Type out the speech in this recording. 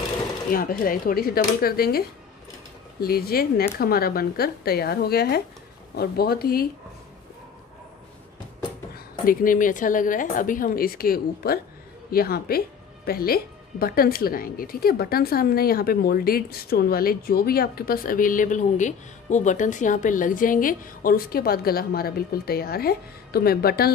यहाँ पे सिलाई थोड़ी सी डबल कर देंगे। लीजिए, नेक हमारा बनकर तैयार हो गया है और बहुत ही दिखने में अच्छा लग रहा है। अभी हम इसके ऊपर यहाँ पे पहले बटन्स लगाएंगे, ठीक है। बटन्स हमने यहाँ पे मोल्डेड स्टोन वाले जो भी आपके पास अवेलेबल होंगे वो बटन्स यहाँ पे लग जाएंगे और उसके बाद गला हमारा बिल्कुल तैयार है। तो मैं बटन